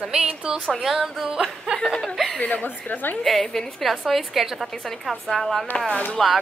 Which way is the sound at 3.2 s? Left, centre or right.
Centre.